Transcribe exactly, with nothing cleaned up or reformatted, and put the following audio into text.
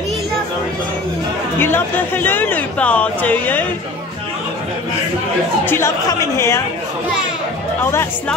You love the Halulu bar, do you? Do you love coming here? Yeah. Oh, that's lovely.